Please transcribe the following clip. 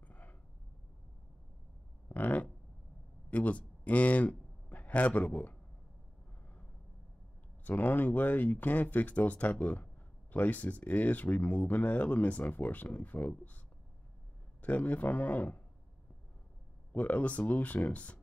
All right? It was inhabitable. So the only way you can fix those type of places is removing the elements, unfortunately, folks. Tell me if I'm wrong. What other solutions?